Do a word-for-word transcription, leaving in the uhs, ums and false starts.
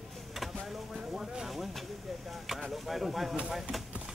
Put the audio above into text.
ลงไปลงไปลงไปลงไป.